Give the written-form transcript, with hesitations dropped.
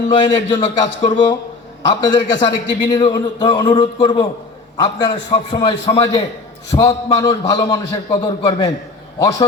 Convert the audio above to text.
উন্নয়নের জন্য কাজ করব। আপনাদের কাছে আরেকটি বিনীত অনুরোধ করব, আপনারা সবসময় সমাজে সৎ মানুষ, ভালো মানুষের কদর করবেন। অসৎ।